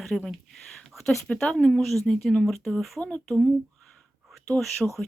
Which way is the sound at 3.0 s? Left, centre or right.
Centre.